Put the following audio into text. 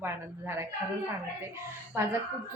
आनंद झाला, खरं सांगते. माझा खूप.